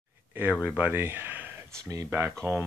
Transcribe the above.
Hey everybody, it's me back home.